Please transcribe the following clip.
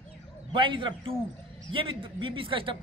बाईं तरफ 2, ये भी 20-20 का स्टेप।